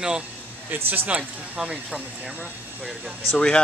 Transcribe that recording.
No, it's just not coming from the camera. So I gotta go up there. So we have.